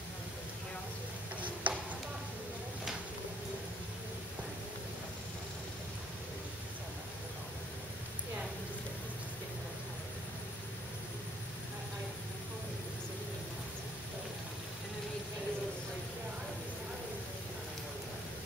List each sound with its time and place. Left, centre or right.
1.4 s tick-tock: right